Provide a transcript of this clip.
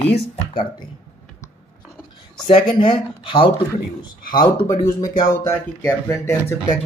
करते हैं। सेकंड है how to produce. How to produce में क्या होता है कि कैपिटल इंटेंसिव।